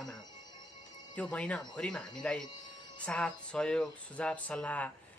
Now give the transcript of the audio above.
त्यो महिनाभरिमा हामीलाई साथ, सहयोग, सुझाव, सल्लाह।